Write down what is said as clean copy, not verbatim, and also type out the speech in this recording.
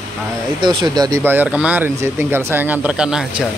Nah, itu sudah dibayar kemarin sih, tinggal saya nganterkan aja.